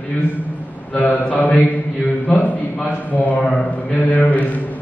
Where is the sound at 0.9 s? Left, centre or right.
Left.